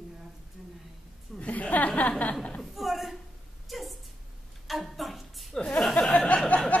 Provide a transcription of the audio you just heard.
Tonight for just a bite.